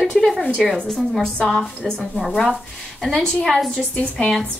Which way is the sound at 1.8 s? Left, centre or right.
Centre.